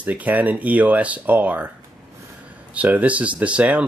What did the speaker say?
The Canon EOS R. So this is the sound.